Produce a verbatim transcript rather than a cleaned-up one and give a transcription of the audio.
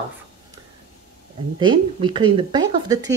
And then we clean the back of the teeth.